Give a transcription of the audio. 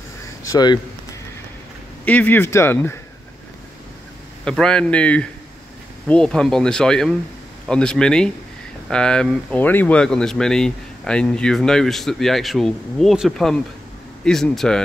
So if you've done a brand new water pump on this item, on this Mini, or any work on this Mini, and you've noticed that the actual water pump isn't